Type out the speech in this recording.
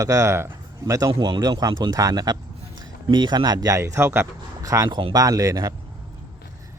แล้วก็ไม่ต้องห่วงเรื่องความทนทานนะครับ มีขนาดใหญ่เท่ากับคานของบ้านเลยนะครับ